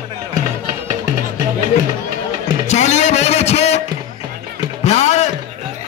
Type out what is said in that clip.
चलिए बहुत अच्छे प्यार।